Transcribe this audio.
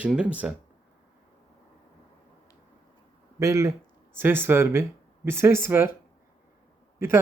Peşinde mi sen? Belli. Ses ver bir. Bir ses ver. Bir tane.